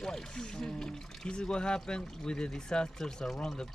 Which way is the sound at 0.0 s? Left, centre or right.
Centre.